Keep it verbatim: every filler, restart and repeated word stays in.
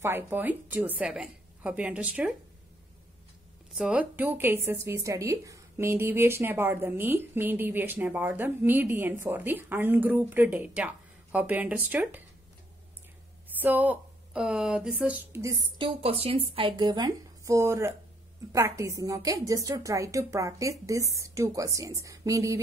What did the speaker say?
five point two seven. Hope you understood. So two cases we studied: mean deviation about the mean, mean deviation about the median for the ungrouped data. Hope you understood. So uh, this is these two questions I given for practicing, okay, just to try to practice these two questions. Mean deviation.